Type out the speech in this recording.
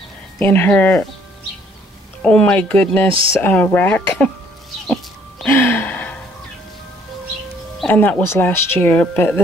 In her oh my goodness rack. And that was last year, but